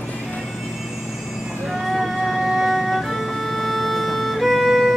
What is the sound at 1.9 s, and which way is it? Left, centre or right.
Music, centre.